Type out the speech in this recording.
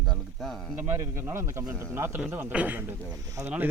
அந்த அளவுக்கு தான். இந்த மாதிரி இருக்கிறனால அந்த கம்ப்ளைண்ட் இருக்கு. நாற்றுலேருந்து வந்த கம்ப்ளைண்ட் இது. அதனால.